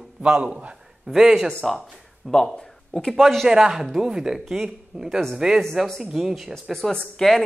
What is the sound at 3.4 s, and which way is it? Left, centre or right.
A man's voice, centre.